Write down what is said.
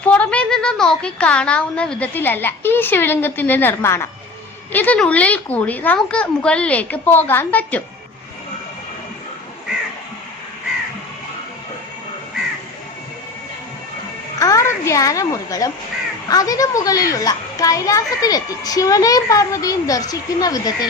പുറമേ നിന്ന് നോക്കി കാണാവുന്ന വിധത്തിലല്ല ഈ ശിവലിംഗത്തിന്റെ നിർമ്മാണം. ഇതിനുള്ളിൽ കൂടി നമുക്ക് മുകളിലേക്ക് പോകാൻ പറ്റും. 6 ധ്യാനമുറികളും അതിനു മുകളിലുള്ള കൈലാസത്തിലെത്തി ശിവനെയും പാർവതിയും ദർശിക്കുന്ന വിധത്തിൽ.